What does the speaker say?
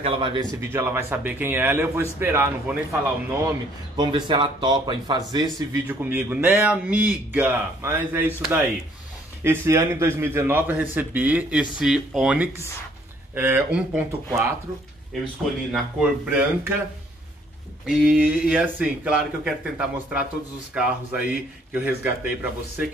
Ela vai ver esse vídeo, ela vai saber quem é ela. Eu vou esperar, não vou nem falar o nome. Vamos ver se ela topa em fazer esse vídeo comigo, né, amiga? Mas é isso daí. Esse ano, em 2019, eu recebi esse Onix 1.4. Eu escolhi na cor branca. E assim, claro que eu quero tentar mostrar todos os carros aí que eu resgatei pra você.